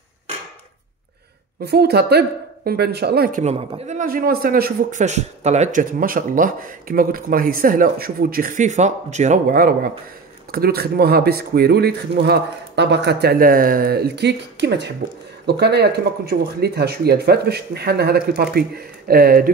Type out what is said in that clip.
نفوتها طيب ومن بعد ان شاء الله نكملوا مع بعض. إذا la génoise تاعنا شوفوا كيفاش طلعت، جات ما شاء الله. كما قلت لكم راهي سهلة، شوفوا تجي خفيفة، تجي روعه روعه. تقدروا تخدموها biscuit roulé، تخدموها طبقه تاع الكيك كما تحبوا. دوك انايا كما كنتم تشوفوا خليتها شوية دفات باش تنحى هذاك ال papier de.